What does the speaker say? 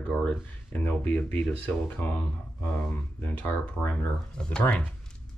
Guarded, and there'll be a bead of silicone the entire perimeter of the drain.